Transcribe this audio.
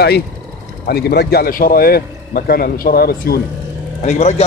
هنيجي مرجع الإشارة إيه مكانها، الإشارة يا بسيوني. هنيجي مرجع.